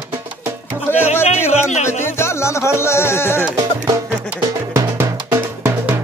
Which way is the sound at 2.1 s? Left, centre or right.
Left.